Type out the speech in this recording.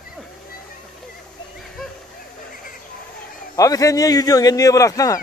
Abi sen niye yüzüyorsun? Kendini bıraksana.